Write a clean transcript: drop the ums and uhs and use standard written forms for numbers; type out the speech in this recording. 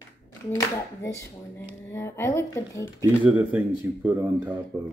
And then you got this one. And I like the pink. These are the things you put on top of.